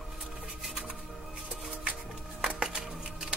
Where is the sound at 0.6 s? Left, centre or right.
Centre.